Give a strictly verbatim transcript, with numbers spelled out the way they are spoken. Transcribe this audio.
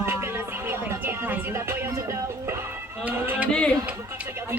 เออดิ